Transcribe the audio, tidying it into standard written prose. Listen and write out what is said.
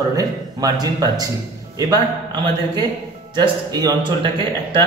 ধরনের মার্জিন পাচ্ছি। এবার আমাদেরকে জাস্ট এই অঞ্চলটাকে একটা